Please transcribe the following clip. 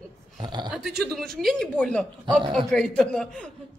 А ты что думаешь, мне не больно? А какает она.